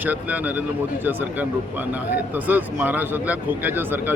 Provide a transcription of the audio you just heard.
देशातल्या नरेंद्र मोदीच्या सरकार रूपानं आहे, तसंच महाराष्ट्रातल्या खोक्याच्या सरकार.